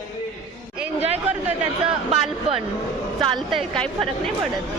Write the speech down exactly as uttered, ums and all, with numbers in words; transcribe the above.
Enjoy करतोय त्याचं बालपण. चालतंय, काही फरक नाही पडत.